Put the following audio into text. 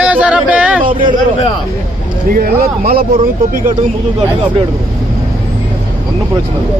Sir அப்படியே அப்படியே எடுக்கிறோம். நீங்க எல்லாம் மாலை போடுறவங்க தொப்பி காட்டுங்க, முதுகு காட்டுங்க, அப்படியே எடுக்கிறோம். ஒன்றும் பிரச்சனை இல்லை.